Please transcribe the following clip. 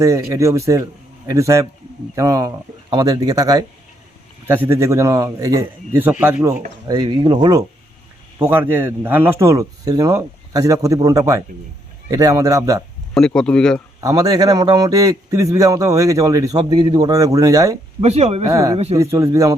এডি অফিসের এডি সাহেব যেন আমাদের দিকে তাকায়, চাষিদের যেগুলো যেন এই যে যেসব কাজগুলো এইগুলো হলো, পোকার যে ধান নষ্ট হলো, সেই জন্য চাষিরা ক্ষতিপূরণটা পায়, এটাই আমাদের আবদার। মানে কত বিঘা? আমাদের এখানে মোটামুটি 30 বিঘা মতো হয়ে গেছে অলরেডি। সব দিকে যদি গোটাটা ঘুরে নিয়ে যায়, বেশি হবে, বেশি হবে, বেশি। 30-40 বিঘা মতো।